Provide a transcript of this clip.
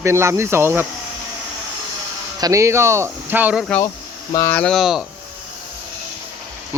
เป็นลำที่สองครับ คันนี้ก็เช่ารถเขามาแล้วก็